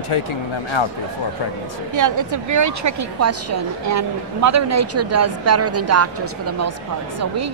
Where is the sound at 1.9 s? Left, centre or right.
Right.